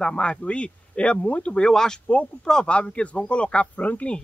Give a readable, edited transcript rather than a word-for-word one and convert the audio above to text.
Da Marvel aí, eu acho pouco provável que eles vão colocar Franklin.